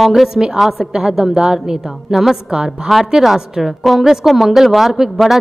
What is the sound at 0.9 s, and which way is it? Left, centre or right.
A woman's voice, centre.